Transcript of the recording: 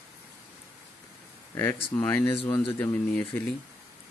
X minus one যদি আমি নিয়ে ফেলি।